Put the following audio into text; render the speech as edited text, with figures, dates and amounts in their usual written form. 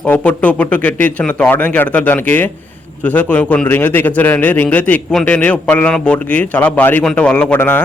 ఓ పొట్టు పొట్టు కట్టి చిన్న తోడడానికి కడతారు దానికి. చూసారు, కొన్ని రింగులు అయితే ఎక్కించారండి. రింగులు అయితే ఎక్కువ ఉంటాయండి ఉప్పాడలో బోటుకి, చాలా భారీగా ఉంటాయి వల్ల కూడా.